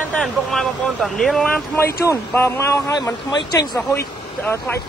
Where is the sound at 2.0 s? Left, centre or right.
Left.